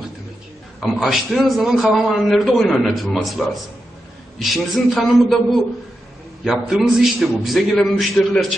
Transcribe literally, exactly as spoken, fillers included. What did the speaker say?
Demek. Ama açtığın zaman kahvehanelerde oyun oynatılması lazım. İşimizin tanımı da bu. Yaptığımız iş de bu. Bize gelen müşteriler.